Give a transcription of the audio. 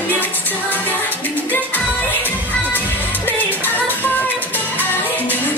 매일 아파했던.